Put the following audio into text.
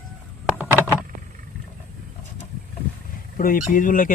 ఇప్పుడు ఈ పీజులకి.